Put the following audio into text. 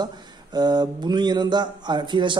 Bunun yanında flash.